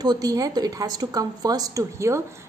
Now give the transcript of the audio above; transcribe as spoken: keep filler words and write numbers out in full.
होती है तो it has to come first to here.